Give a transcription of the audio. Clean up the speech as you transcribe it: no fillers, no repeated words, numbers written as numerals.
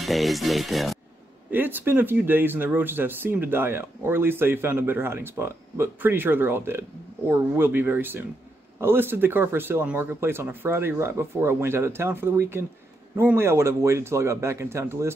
Days later. It's been a few days and the roaches have seemed to die out, or at least they found a better hiding spot, but pretty sure they're all dead, or will be very soon. I listed the car for sale on Marketplace on a Friday right before I went out of town for the weekend. Normally I would have waited till I got back in town to list.